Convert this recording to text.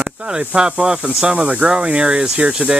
I thought I'd pop off in some of the growing areas here today.